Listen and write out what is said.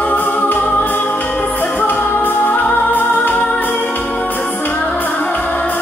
С тобой.